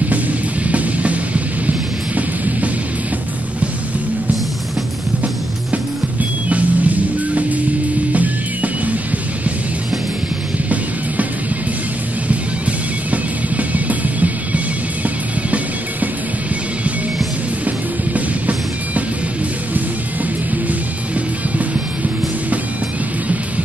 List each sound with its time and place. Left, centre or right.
0.7 s music: right
6.5 s music: right
13.1 s music: right
17.6 s music: right